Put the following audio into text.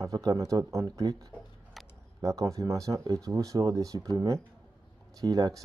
Avec la méthode onClick, la confirmation, êtes-vous sûr de supprimer? S'il accepte.